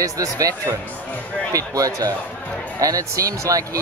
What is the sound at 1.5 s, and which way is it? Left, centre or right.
Speech, right.